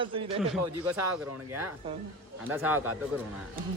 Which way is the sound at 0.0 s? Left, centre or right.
Centre.